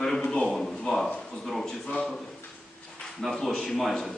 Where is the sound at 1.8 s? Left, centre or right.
Left.